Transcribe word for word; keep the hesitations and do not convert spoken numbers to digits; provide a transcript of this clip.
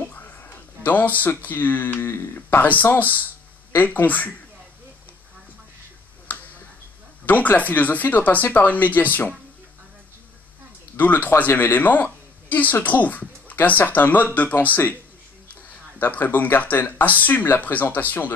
Dans ce qui, par essence, est confus. Donc la philosophie doit passer par une médiation. D'où le troisième élément, il se trouve qu'un certain mode de pensée, d'après Baumgarten, assume la présentation de